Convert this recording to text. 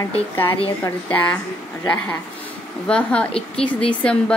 માટે કાર્ય करता रहा। वह 21 दिसंबर।